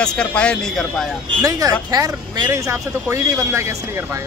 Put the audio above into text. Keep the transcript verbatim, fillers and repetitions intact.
कर पाया नहीं कर पाया। नहीं कर, खैर मेरे हिसाब से तो कोई भी बंदा गेस नहीं कर पाएगा।